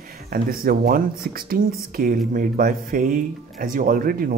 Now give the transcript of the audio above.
And this is a 1/16 scale made by Fayee. As you already know,